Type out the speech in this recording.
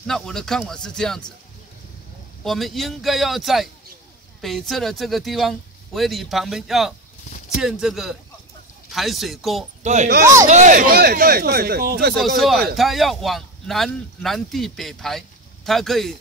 那我的看法是这样子，我们应该要在北侧的这个地方围篱旁边要建这个排水沟。对。如果说啊，它要往南地北排，它可以。